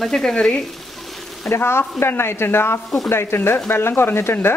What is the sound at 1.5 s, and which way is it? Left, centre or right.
Speech, left.